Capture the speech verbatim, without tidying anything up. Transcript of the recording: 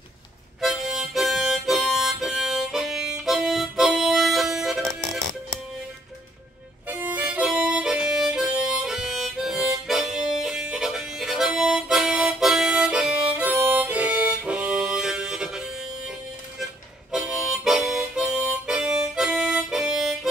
(no speech)